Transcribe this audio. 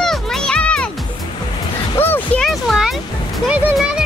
My eggs! Oh, here's one. There's another.